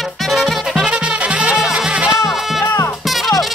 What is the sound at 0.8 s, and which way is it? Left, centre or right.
Music, right.